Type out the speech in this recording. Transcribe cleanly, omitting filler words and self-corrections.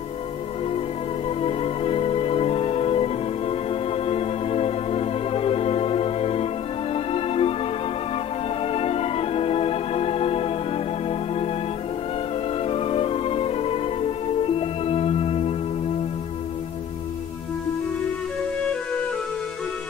(no speech)